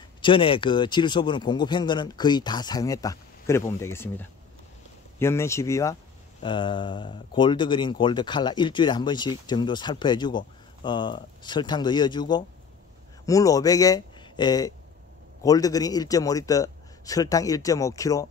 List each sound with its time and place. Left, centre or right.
0.2 s speech: centre